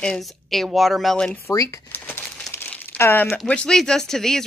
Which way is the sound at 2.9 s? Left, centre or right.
Left.